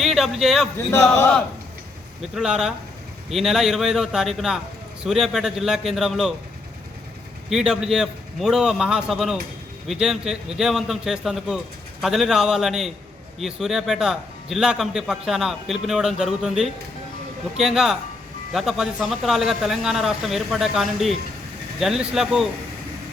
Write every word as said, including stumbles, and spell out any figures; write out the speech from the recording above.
TWJF మిత్రులారా, ఈ నెల ఇరవై ఐదవ తారీఖున సూర్యాపేట జిల్లా కేంద్రంలో టీడబ్ల్యూజేఎఫ్ మూడవ మహాసభను విజయం చే విజయవంతం చేసేందుకు కదలి రావాలని ఈ సూర్యాపేట జిల్లా కమిటీ పక్షాన పిలుపునివ్వడం జరుగుతుంది. ముఖ్యంగా గత పది సంవత్సరాలుగా తెలంగాణ రాష్ట్రం ఏర్పడ్డ కానుండి జర్నలిస్టులకు.